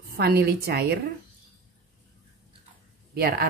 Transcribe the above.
Vanili cair biar